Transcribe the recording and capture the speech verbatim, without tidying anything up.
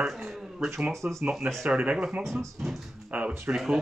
Ritual monsters, not necessarily Megalith monsters, uh, which is really cool.